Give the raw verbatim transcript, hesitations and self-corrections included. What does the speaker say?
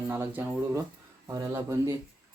ನಾಲ್ಕು ಜನ ಹುಡುಗರು ಅವರೆಲ್ಲ ಬಂದು.